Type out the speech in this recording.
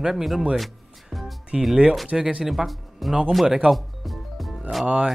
Redmi Note 10 thì liệu chơi Genshin Impact nó có mượt hay không? Rồi.